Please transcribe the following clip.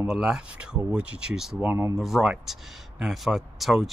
On the left, or would you choose the one on the right? Now, if I told